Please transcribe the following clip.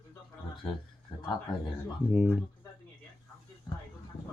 저 닦아야 되는데.